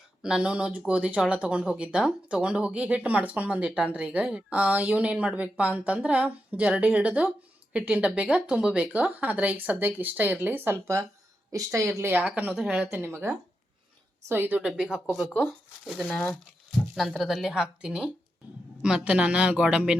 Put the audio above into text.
ನಾನು ಗೋಧಿ ಜೋಳ ತೊಗೊಂಡು ಹೋಗಿದ್ದ. ತೊಗೊಂಡು ಹೋಗಿ ಹಿಟ್ಟು ಮಾಡಿಸ್ಕೊಂಡು ಬಂದಿಟ್ಟಾನ್ರಿ. ಈಗ ಇವನೇನು ಮಾಡ್ಬೇಕಪ್ಪ ಅಂತಂದ್ರೆ ಜರಡಿ ಹಿಡಿದು ಹಿಟ್ಟಿನ ಡಬ್ಬಿಗೆ ತುಂಬಬೇಕು. ಆದ್ರೆ ಈಗ ಸದ್ಯಕ್ಕೆ ಇಷ್ಟ ಇರಲಿ, ಸ್ವಲ್ಪ ಇಷ್ಟ ಇರಲಿ. ಯಾಕನ್ನೋದು ಹೇಳ್ತೀನಿ ನಿಮಗೆ. ಸೊ ಇದು ಡಬ್ಬಿಗೆ ಹಾಕ್ಕೋಬೇಕು. ಇದನ್ನು ನಂತರದಲ್ಲಿ ಹಾಕ್ತೀನಿ. ಮತ್ತು ನಾನು ಗೋಡಂಬಿನ.